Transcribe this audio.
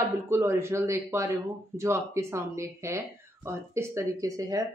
आप बिल्कुल ओरिजिनल देख पा रहे हो जो आपके सामने है और इस तरीके से है।